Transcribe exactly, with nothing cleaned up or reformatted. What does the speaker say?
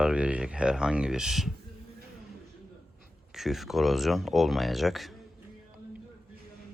Verecek herhangi bir küf, korozyon olmayacak.